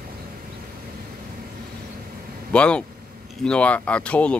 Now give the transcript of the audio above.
But I don't, you know, I told